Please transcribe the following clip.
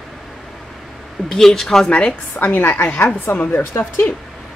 BH Cosmetics. I mean, I have some of their stuff too.